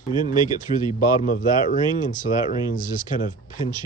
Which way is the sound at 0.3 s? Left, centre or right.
Centre.